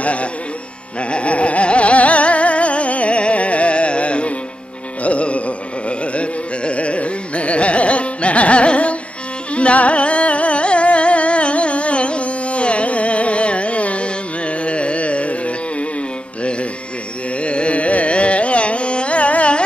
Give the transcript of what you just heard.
Na.